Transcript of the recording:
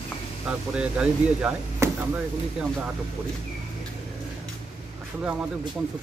তারপরে গাড়ি দিয়ে যায়, আমরা এগুলিকে আমরা আটক করি। আসলে আমাদের গোপন।